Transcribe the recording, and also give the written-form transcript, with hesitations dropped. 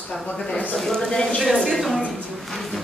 Да, благодаря свету. Благодаря свету мы видим.